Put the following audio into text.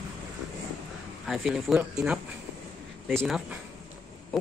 I feel full enough. That's enough.